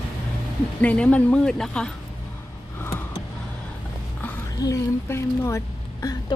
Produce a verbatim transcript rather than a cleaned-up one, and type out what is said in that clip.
ในนี้มันมืดนะคะ ลืมไปหมดอ่ะต